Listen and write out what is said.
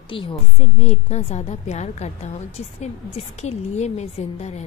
हो, जिससे मैं इतना ज़्यादा प्यार करता हूँ, जिसके लिए मैं ज़िंदा रहना।